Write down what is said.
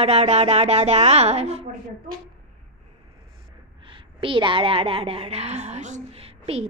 Por YouTube. Pirararararas.